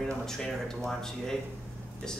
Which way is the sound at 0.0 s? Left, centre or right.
Centre.